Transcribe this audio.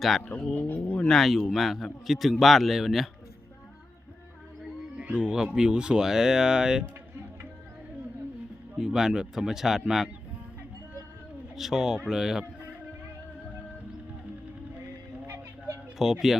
กาศโอ้น่าอยู่มากครับ คิดถึงบ้านเลยวันเนี้ย ดูครับวิวสวย อยู่บ้านแบบธรรมชาติมาก ชอบเลยครับ พอเพียง